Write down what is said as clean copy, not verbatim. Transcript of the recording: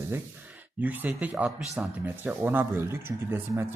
Yükseklik 60 cm 10'a böldük. Çünkü desimetre.